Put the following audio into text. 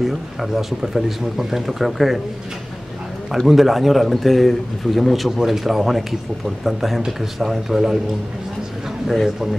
La verdad, súper feliz, muy contento. Creo que álbum del año realmente influye mucho por el trabajo en equipo, por tanta gente que está dentro del álbum, por mi